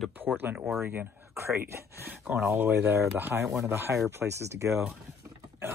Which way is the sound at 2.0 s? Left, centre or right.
Right.